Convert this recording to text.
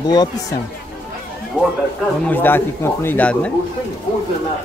Boa opção. Vamos dar aqui continuidade, né?